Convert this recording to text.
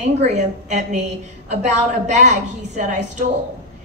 Angry at me about a bag he said I stole.